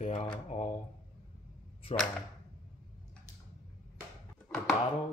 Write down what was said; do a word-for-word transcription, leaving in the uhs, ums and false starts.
They are all dry. The bottle.